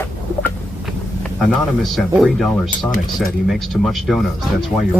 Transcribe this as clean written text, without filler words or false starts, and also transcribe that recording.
Anonymous sent $3. Sonic said he makes too much donos, that's why you're